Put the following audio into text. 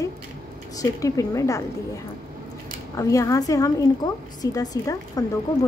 Safety pin में डाल दिए हैं। अब यहाँ से हम इनको सीधा सीधा फंदों को।